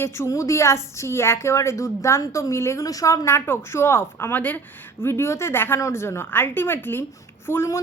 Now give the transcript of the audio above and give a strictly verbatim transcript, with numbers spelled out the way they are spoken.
চুমু দিয়ে আসছি, একেবারে দুর্দান্ত মিল, এগুলো সব নাটক, শো অফ আমাদের ভিডিওতে দেখানোর জন্য। Ultimately full moon.